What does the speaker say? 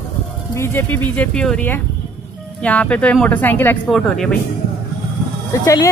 BJP BJP हो रही है यहाँ पे, तो ये मोटरसाइकिल एक्सपोर्ट हो रही है भाई। तो चलिए।